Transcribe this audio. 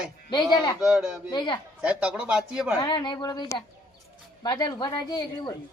બે જા લ્યા. બે જા. સાહેબ, તકડો બાચીએ પણ. ના ના, નહીં બોલો, બે જા. બાદલ, ઉભા થાજે, એકલી બોલ.